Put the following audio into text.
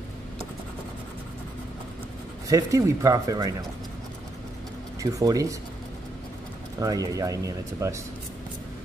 50, we profit right now. 240s. Oh, yeah, man, it's a bust.